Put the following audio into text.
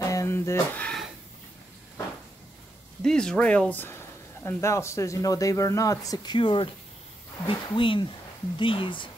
And these rails and balusters, you know, they were not secured between these.